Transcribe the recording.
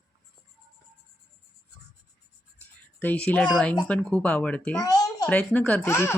तर इशीला ड्रॉइंग पण खूप आवडते, प्रयत्न करते ती.